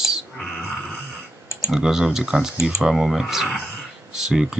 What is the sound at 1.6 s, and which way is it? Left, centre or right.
Speech, centre.